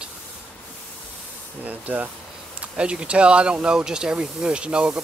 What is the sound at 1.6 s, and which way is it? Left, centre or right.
Speech, right.